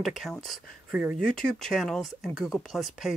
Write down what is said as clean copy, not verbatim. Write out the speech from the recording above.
Accounts for your YouTube channels and Google Plus pages.